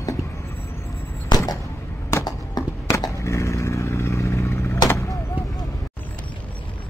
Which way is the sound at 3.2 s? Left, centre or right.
Left.